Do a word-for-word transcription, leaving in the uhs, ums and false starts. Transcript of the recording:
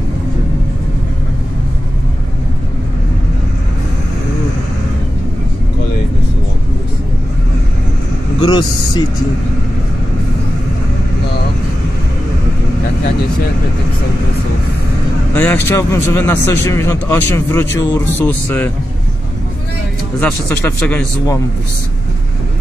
Kolejny złombus. Gruz City. No. Jak ja nie cierpię tych złombusów. No ja chciałbym, żeby na sto osiemdziesiąt osiem wrócił Ursusy. Zawsze coś lepszego niż Złombus.